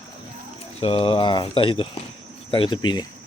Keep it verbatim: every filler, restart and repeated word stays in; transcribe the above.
So, ah, letak situ. Letak ke tepi ni.